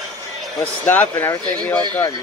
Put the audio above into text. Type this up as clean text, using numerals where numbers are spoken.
But stop and everything be all good.